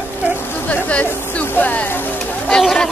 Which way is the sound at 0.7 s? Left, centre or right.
Left.